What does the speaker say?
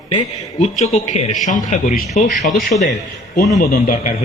উচ্চকক্ষের সংখ্যাগরিষ্ঠ সদস্যদের অনুমোদন দরকার।